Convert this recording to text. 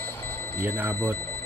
Di yan abot.